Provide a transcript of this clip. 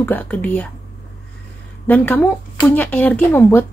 Juga ke dia. Dan kamu punya energi membuat